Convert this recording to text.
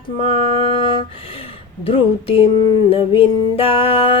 धृतिं न विन्दा।